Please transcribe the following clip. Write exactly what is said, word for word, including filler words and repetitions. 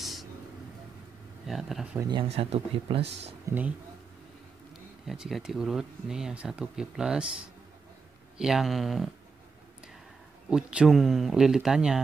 Ya, trafo ini yang satu B plus ini. Ya, jika diurut ini yang satu B plus, yang ujung lilitannya.